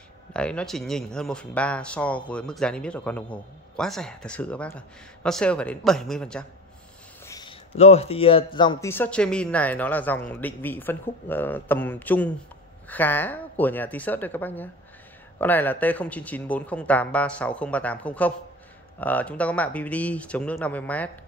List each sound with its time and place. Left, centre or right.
0.3 s speech: centre
7.2 s a sound: centre
8.5 s speech: centre